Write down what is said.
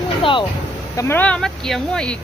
มื้อเช้าก็มารอมาเกียงัวอีก